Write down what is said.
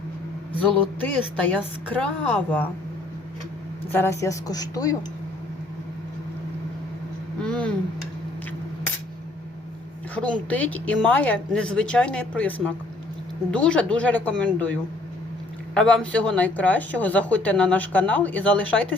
Золотиста, яскрава. Зараз я скуштую. Хрумтить і має незвичайний присмак. Дуже-дуже рекомендую. А вам всього найкращого. Заходьте на наш канал і залишайтеся.